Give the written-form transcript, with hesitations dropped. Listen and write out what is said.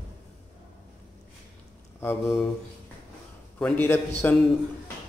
अब 20 रेपिटेशन।